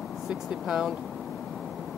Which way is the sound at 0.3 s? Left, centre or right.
Centre.